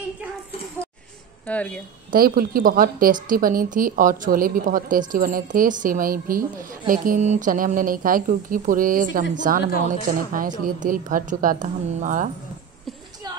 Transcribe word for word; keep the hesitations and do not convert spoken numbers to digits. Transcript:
और क्या। दही फुल्की बहुत टेस्टी बनी थी और छोले भी बहुत टेस्टी बने थे, सेवई भी, लेकिन चने हमने नहीं खाए क्योंकि पूरे रमज़ान हम लोगों ने चने खाए, इसलिए दिल भर चुका था हमारा।